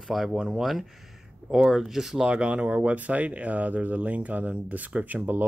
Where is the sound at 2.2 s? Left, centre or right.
Right.